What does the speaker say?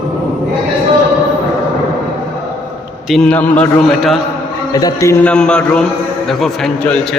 3 number room এটা, এটা 3 number room. দেখো ফ্যান চলছে।